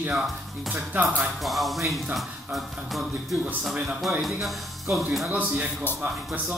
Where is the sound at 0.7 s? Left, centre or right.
Right.